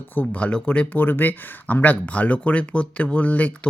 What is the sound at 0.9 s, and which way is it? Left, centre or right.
Speech, left.